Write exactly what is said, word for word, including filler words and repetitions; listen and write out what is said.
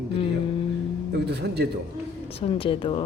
음. 여기도 선재도. 선재도.